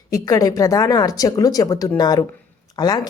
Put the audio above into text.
ఇక్కడి ప్రధాన అర్చకులు చెబుతున్నారు. అలాగే.